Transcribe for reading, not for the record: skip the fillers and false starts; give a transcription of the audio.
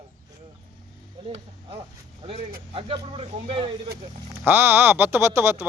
ಅದೇ ರೀ, ಹಗ್ಗ ಬಿಡ್ಬಿಡ್ರಿ, ಕೊಂಬೆ ಹಿಡಿಬೇಕು. ಹಾಂ ಹಾಂ, ಬತ್ತ ಬತ್ತ ಬತ್ತ.